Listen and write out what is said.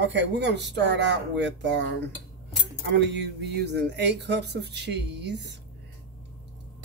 Okay, we're going to start out with, I'm going to be using 8 cups of cheese,